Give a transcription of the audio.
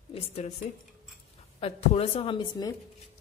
इस तरह से। और थोड़ा सा हम इसमें